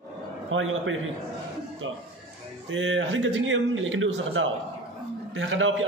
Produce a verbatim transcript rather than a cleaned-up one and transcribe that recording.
Hoi ngala pe phi to te haling ka jingim le kendu sa kadaw te hakadaw.